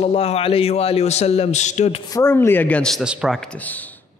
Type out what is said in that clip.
Wasallam stood firmly against this practice.